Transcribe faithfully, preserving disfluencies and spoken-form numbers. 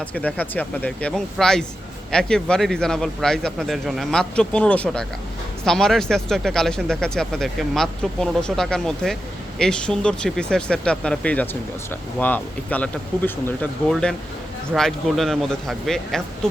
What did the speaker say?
আজকে দেখাচ্ছি আপনাদেরকে এবং প্রাইস একেবারে রিজনেবল প্রাইস আপনাদের জন্য মাত্র পনেরোশো টাকা। সামারের শ্রেষ্ঠ একটা কালেকশন দেখাচ্ছি আপনাদেরকে, মাত্র পনেরোশো টাকার মধ্যে এই সুন্দর থ্রি পিসের সেটটা আপনারা পেয়ে যাচ্ছেন ভিউয়ার্সরা। ওয়াও, এই কালারটা খুবই সুন্দর, এটা গোল্ডেন, ব্রাইট গোল্ডেনের মধ্যে থাকবে। এত।